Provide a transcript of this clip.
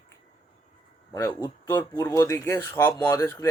মানে উত্তর পূর্ব দিকে সব মহাদেশগুলি।